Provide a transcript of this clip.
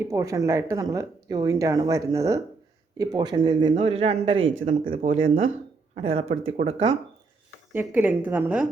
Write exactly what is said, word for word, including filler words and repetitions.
ഈ പോർഷനിലായിട്ട് നമ്മൾ ജോയിന്റാണ് വരുന്നത്. ഈ പോർഷനിൽ നിന്ന് ഒരു രണ്ടര ഇഞ്ച് നമുക്കിതുപോലെ ഒന്ന് അടയാളപ്പെടുത്തി കൊടുക്കാം. നെക്ക് ലെങ്ത് നമ്മൾ.